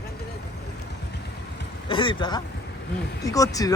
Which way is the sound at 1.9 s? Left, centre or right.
Centre.